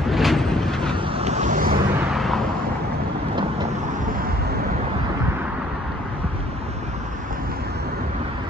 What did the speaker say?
(no speech)